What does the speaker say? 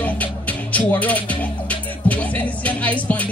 Throw rum. Post Hennessy and ice pon the